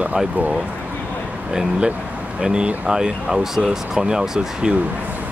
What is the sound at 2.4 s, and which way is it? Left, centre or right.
Speech, centre.